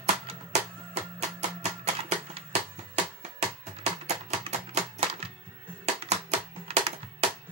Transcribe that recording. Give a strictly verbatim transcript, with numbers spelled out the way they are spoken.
(no speech)